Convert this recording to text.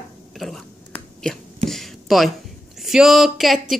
Eccolo qua. Via. Poi, fiocchetti.